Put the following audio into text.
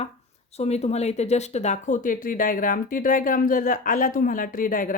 So मी तुम्हाला इथे just दाखवते tree diagram. Tree diagram जर आला तुम्हाला ट्री डायग्राम.